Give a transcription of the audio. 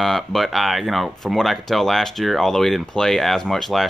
But from what I could tell last year, although he didn't play as much last